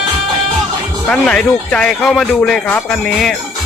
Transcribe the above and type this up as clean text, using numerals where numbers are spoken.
คันไหนถูกใจเข้ามาดูเลยครับคันนี้